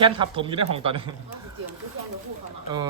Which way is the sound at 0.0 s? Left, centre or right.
Centre.